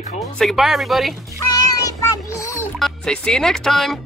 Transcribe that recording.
Say goodbye, everybody. Bye, everybody. Say see you next time.